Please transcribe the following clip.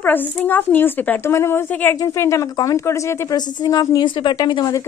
Processing of news paper. তোমাদের মধ্যে থেকে একজন ফ্রেন্ড আমাকে কমেন্ট করেছে যাতে processing of news পেপারটা আমি তোমাদেরকে